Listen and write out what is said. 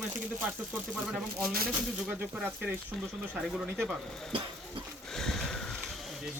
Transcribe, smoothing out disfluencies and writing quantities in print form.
এসে কিন্তু পারচেজ করতে পারবেন এবং অনলাইনে কিন্তু যোগাযোগ করে আজকের এই সুন্দর সুন্দর শাড়িগুলো নিতে পারবেন।